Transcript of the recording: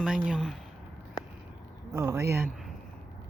Naman yung, oh, ayan.